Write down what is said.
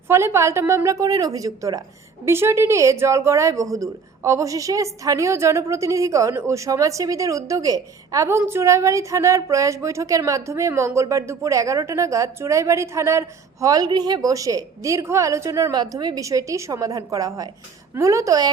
ফলে পাল্টা মামলা করেন অভিযুক্তরা। বিষয়টি নিয়ে জল গড়ায় বহুদূর। অবশেষে স্থানীয় জনপ্রতিনিধিগণ ও সমাজসেবীদের উদ্যোগে এবং চুড়াইবাড়ি থানার প্রয়াস বৈঠকের মাধ্যমে মঙ্গলবার দুপুর 11টা নাগাদ চুড়াইবাড়ি থানার হলগৃহে বসে দীর্ঘ আলোচনার মাধ্যমে বিষয়টি সমাধান করা হয়। মূলত।